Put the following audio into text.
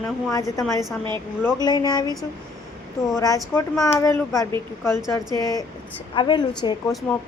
અને હું આજે તમારી સામે એક વ્લોગ લઈને આવી છું. તો રાજકોટમાં આવેલું બાર્બીક્યુ કલ્ચર જે આવેલું છે કોસ્મો.